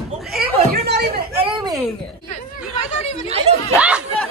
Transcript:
Ava, you're not even aiming. You guys aren't even aiming.